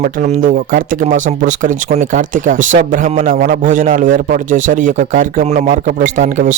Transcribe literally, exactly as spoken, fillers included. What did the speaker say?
మఠం నందు కార్తీక మాసం పురస్కరించుకొని కార్తీక విశ్వబ్రాహ్మణ వన భోజనాలు ఏర్పాటు చేశారు. ఈ యొక్క కార్యక్రమంలో మార్కాపురం స్థానిక.